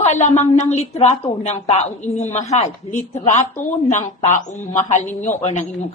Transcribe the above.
Lamang ng litrato ng taong inyong mahal, litrato ng taong mahal ninyo o ng inyong